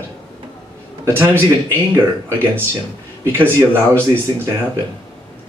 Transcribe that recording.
At times even anger against him because he allows these things to happen.